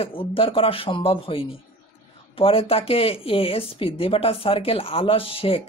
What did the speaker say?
উদ্ধার করা সম্ভব হয়নি। পরে তাকে এএসপি দেবহাটা সার্কেল আলস শেখ।